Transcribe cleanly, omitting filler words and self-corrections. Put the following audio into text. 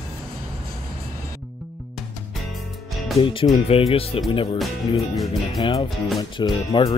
Day two in Vegas that we never knew that we were going to have. We went to